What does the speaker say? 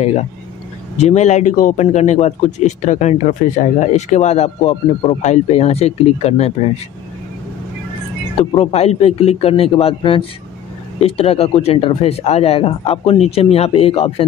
रहेगा। Gmail ID को open करने के बाद कुछ इस तरह का इंटरफेस आएगा। इसके बाद आपको अपने प्रोफाइल पे यहाँ से क्लिक करना है फ्रेंड्स। तो प्रोफाइल पे क्लिक करने के बाद फ्रेंड्स इस तरह का कुछ इंटरफेस आ जाएगा। आपको नीचे में यहाँ पे एक ऑप्शन।